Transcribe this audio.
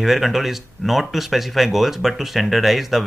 Behavior control is not to specify goals but to standardize the